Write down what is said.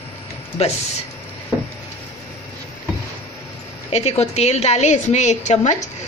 बस ये देखो तेल डाले इसमें 1 चम्मच।